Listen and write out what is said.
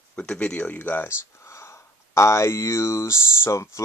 With the video, you guys. I use some